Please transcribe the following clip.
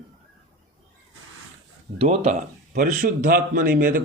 దూత, పరిశుద్ధాత్మ నీ మీదకు